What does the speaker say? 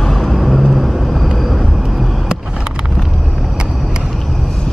(no speech)